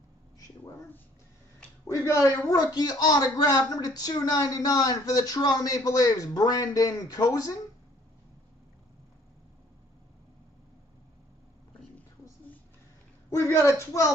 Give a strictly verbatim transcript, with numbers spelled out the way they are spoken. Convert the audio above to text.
Shea Weber. We've got a rookie autograph, number to two ninety-nine for the Toronto Maple Leafs, Brandon Kozun. Brandon Kozun. We've got a twelve.